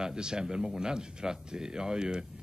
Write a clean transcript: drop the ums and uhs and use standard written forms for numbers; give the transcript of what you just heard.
December månad för att jag har ju.